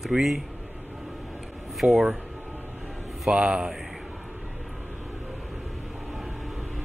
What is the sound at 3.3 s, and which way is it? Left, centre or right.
Speech, right.